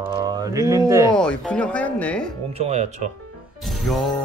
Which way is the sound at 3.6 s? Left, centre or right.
Centre.